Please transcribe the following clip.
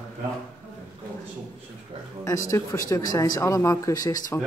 En stuk voor stuk zijn ze allemaal cursist van.